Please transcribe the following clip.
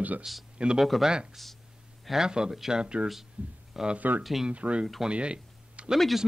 Us in the book of Acts, half of it, chapters 13 through 28. Let me just